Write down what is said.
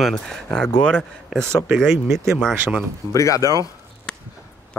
Mano, agora é só pegar e meter marcha, mano. Obrigadão.